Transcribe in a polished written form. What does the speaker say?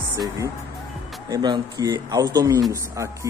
Servir. Lembrando que aos domingos aqui